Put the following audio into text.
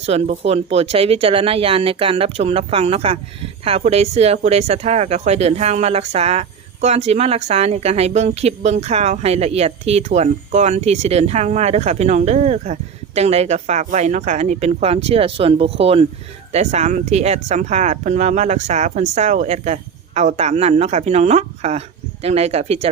ส่วนบุคคลโปรดใช้วิจารณญาณในการรับชมรับฟังเนาะค่ะ ถ้าผู้ใดเชื่อผู้ใดศรัทธาก็ค่อยเดินทางมารักษา ก่อนสิมารักษานี่ก็ให้เบิ่งคลิปเบิ่งข่าวให้ละเอียดถี่ถ้วนก่อนที่สิเดินทางมาเด้อค่ะ พี่น้องเด้อค่ะ จังใดก็ฝากไว้เนาะค่ะ อันนี้เป็นความเชื่อส่วนบุคคล แต่สามที่แอดสัมภาษณ์เพิ่นว่ามารักษาเพิ่นเซา แอดก็เอาตามนั้นเนาะค่ะ พี่น้องเนาะค่ะ จังใดก็พิจาร